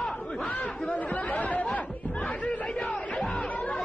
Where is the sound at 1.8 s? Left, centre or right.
Left.